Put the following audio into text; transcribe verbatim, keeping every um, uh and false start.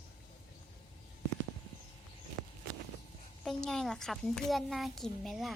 เป็นไงล่ะคะเพื่อนๆน่ากินไหมล่ะ